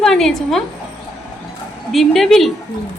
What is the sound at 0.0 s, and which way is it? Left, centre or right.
Speech, centre.